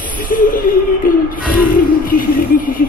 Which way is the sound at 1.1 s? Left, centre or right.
Left.